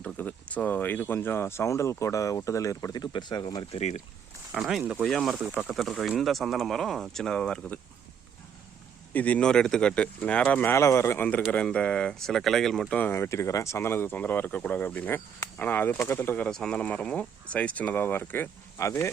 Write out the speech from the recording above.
இருக்குது. ஸோ இது கொஞ்சம் சவுண்டல் கூட ஒட்டுதல் ஏற்படுத்திட்டு பெருசாக இருக்கிற மாதிரி தெரியுது. ஆனால் இந்த கொய்யா மரத்துக்கு பக்கத்தில் இருக்கிற இந்த சந்தன மரம் சின்னதாக தான் இருக்குது. இது இன்னொரு எடுத்துக்காட்டு. நேராக மேலே வந்திருக்கிற இந்த சில கிளைகள் மட்டும் வெட்டியிருக்கிறேன், சந்தனத்துக்கு தொந்தரவாக இருக்கக்கூடாது அப்படின்னு. ஆனால் அது பக்கத்தில் இருக்கிற சந்தன மரமும் சைஸ் சின்னதாக தான் இருக்குது. அதே.